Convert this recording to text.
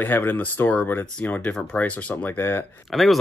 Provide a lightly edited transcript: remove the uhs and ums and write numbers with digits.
They have it in the store, but it's, you know, a different price or something like that. I think it was